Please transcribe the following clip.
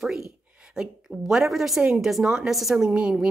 Free. Like, whatever they're saying does not necessarily mean we